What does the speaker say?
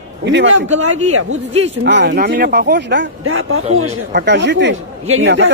У меня в голове, вот здесь у меня. А, на меня похож, да? Да, похоже. Покажите. Похоже. Я не обязана.